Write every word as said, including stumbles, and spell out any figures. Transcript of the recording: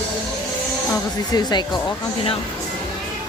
เอาก็สิซื้อใส่กรอกเอาพี่น้อง.